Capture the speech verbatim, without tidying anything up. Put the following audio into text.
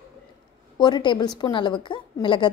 ஒரு table spoon அளவுக்கு மிளகாய்.